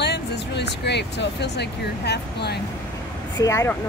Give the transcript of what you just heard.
Lens is really scraped, so it feels like you're half blind. See, I don't know.